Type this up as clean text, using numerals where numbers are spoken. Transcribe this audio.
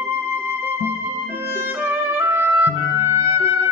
(no speech)